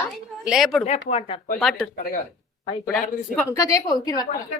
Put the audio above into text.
లేపుడు. లేపు అంటారు. పట్టు. ఇంకా దేపు.